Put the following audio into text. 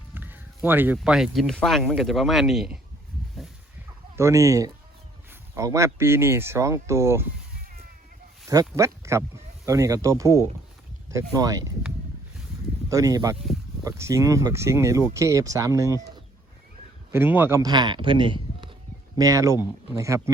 งัวที่ปล่อยให้กินฟางมันก็จะประมาณนี้ ตัวนี้ออกมาปีนี้สองตัวเถิกเบิดครับ ตัวนี้กับตัวผู้เถิกน้อย ตัวนี้บักสิงบักสิงนี่ลูก KF31 เป็นงัวกำพร้าเพื่อนนี่ แม่ล่มนะครับ